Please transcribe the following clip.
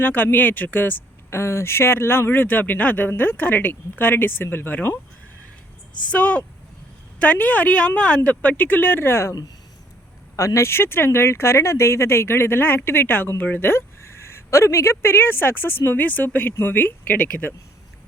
கம்மியாயிட்டிருக்கு, ஷேர்லாம் விழுது அப்படின்னா அது வந்து கரடி சிம்பிள் வரும். ஸோ தனியாக அறியாமல் அந்த பர்டிகுலர் நட்சத்திரங்கள், கரண தெய்வதைகள் இதெல்லாம் ஆக்டிவேட் ஆகும் பொழுது ஒரு மிகப்பெரிய success movie, super hit movie கிடைக்குது.